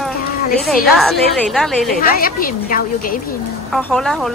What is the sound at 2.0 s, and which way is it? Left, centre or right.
Speech, left.